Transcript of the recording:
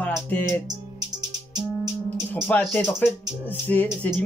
La tête. On se prend pas la tête. En fait, c'est.